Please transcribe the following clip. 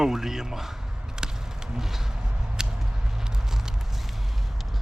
Встановлюємо.